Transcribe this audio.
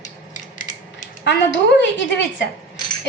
А на другий, і дивіться.